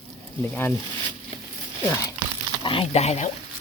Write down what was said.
หนึ่งอัน เอ้ย ได้แล้ว